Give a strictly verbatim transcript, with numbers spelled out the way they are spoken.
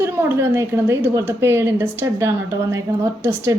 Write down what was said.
ഒരു മോഡൽ വന്നേക്കുന്നത് ഇതുപോലത്തെ പേളിന്റെ സ്റ്റഡാണ് കേട്ടോ വന്നേക്കുന്നത്. ഒറ്റ സ്റ്റഡ്.